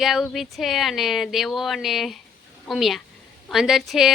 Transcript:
ઊભી છે અને દેવો અને ઉમિયા અંદર છે.